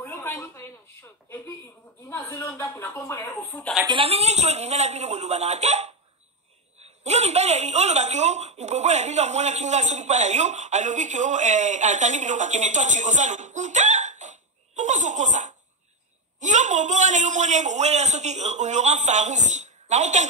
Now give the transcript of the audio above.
Oyokani? Et puis Dina azweli ndako na nkombo na ye, ofutaka te. Na miniti oyo Dina na bino bolobanaka te. Yo mibali olobaki yo bobo na bino amonaki ngai soki mpa na yo alobi ke yo akangi biloko akeme. Toi tu oza lokuta, pourquoi ozokosa? Yo bobo wana yo moni ye bowelela soki Laurent Faruzi naotanga.